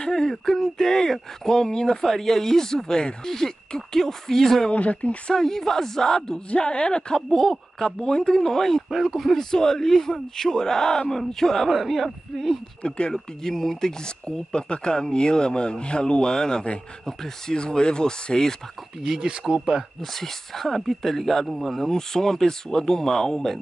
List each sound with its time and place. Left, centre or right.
0.0 s speech: centre
4.6 s speech: left
5.3 s speech: centre
6.5 s speech: left
7.2 s speech: centre
9.5 s speech: centre
12.8 s speech: left
13.1 s speech: centre
19.0 s speech: centre
20.0 s speech: centre